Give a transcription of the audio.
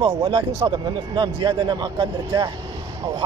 هو، لكن صادف نام زيادة، نام أقل، ارتاح أو.